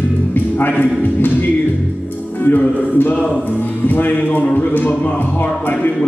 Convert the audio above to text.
I can hear your love playing on the rhythm of my heart like it was.